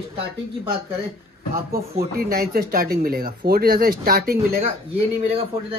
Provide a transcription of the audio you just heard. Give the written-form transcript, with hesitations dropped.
Starting की बात करें आपको 49 से स्टार्टिंग मिलेगा, 49 से स्टार्टिंग मिलेगा, ये नहीं मिलेगा 49।